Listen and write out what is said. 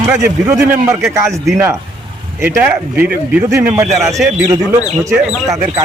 আমরা যে বিরোধী মেম্বারকে কাজ দিই না, এটা বিরোধী মেম্বার যারা আছে, বিরোধী লোক হচ্ছে তাদের কাজ।